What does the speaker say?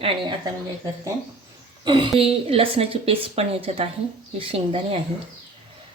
आणि आता मी काय करते, ही लसणाची पेस्ट पण याच्यात आहे, ही शेंगदाणे आहे.